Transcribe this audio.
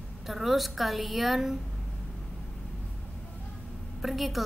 Terus kalian pergi ke